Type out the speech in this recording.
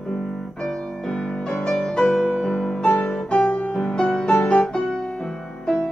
(no speech)